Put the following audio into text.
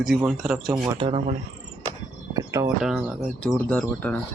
દૂધી પણ ખરાબ છે. વટાણા પણ કેટલા વટાણા લાગે, જોરદાર વટાણા છે.